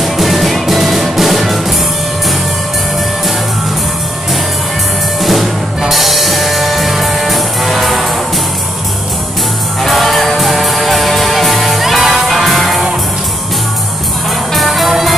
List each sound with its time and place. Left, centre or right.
0.0 s music: centre
5.2 s music: centre
9.8 s music: centre
14.5 s music: centre